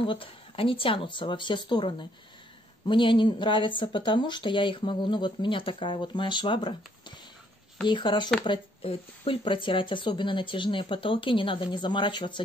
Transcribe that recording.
Вот они тянутся во все стороны. Мне они нравятся, потому что я их могу, ну вот у меня такая вот моя швабра. Ей хорошо пыль протирать, особенно натяжные потолки. Не надо не заморачиваться.